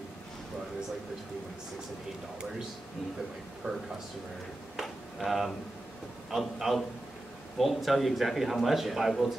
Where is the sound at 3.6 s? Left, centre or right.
Right.